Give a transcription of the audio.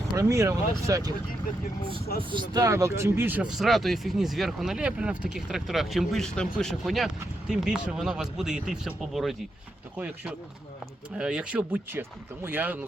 Хромірованих всяких вставок, чим більше всратої фігні зверху наліплено в таких тракторах, чим більше там пише коняк, тим більше воно у вас буде йти все по бороді. Тако, якщо будь чесним, тому я, ну,